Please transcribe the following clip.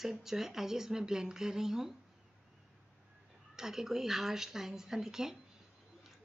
जो है एजेस में ब्लेंड कर रही हूँ ताकि कोई हार्श लाइंस ना दिखें।